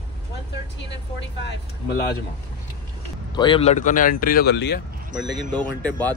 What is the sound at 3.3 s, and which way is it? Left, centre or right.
Speech, centre.